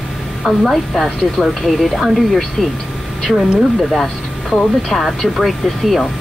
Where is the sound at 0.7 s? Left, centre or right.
Centre.